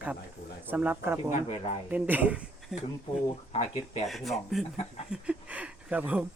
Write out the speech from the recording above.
ครับ สำหรับครับผม ทีมงานเวลา เด่น ถึงปู578พี่น้อง ครับผม